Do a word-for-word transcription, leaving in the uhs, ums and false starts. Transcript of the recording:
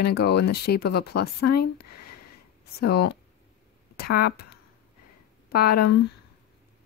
Gonna go in the shape of a plus sign. So top, bottom,